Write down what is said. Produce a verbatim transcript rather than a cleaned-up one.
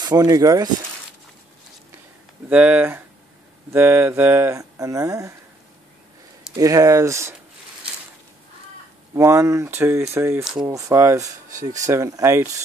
Four new growth. There, there, there, and there. It has one, two, three, four, five, six, seven, eight.